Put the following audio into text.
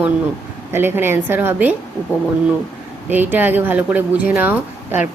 তাহলে এখানে অ্যান্সার হবে উপমন্যু। এইটা আগে ভালো করে বুঝে নাও, তারপর।